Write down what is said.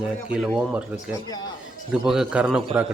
கீழே ஓமர் இருக்குது. இது போக கர்ணப்புறா.